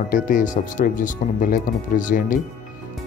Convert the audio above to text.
అయితే సబ్స్క్రైబ్ చేసుకుని bell icon press చేయండి.